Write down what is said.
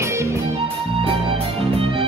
(no speech)